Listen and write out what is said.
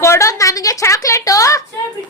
ಕೊಡೋದು ನನಗೆ ಚಾಕ್ಲೇಟು.